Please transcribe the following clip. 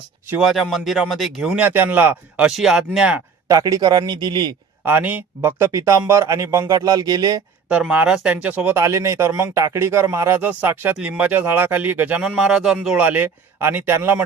शिवाच्या मंदिरामध्ये घेऊन या त्यांना, अशी आज्ञा टाकळीकरांनी दिली. आणि भक्त पितांबर आणि बंकटलाल गेले, तर महाराज त्यांच्यासोबत आले नाही. तर मग टाकळीकर महाराजच साक्षात लिंबाच्या झाडाखाली गजानन महाराजांजवळ आले आणि त्यांना.